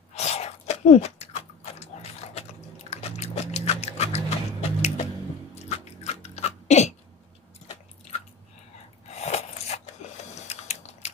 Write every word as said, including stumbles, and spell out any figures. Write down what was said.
อืม